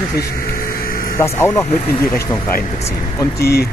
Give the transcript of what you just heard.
Das auch noch mit in die Rechnung reinbeziehen. Und die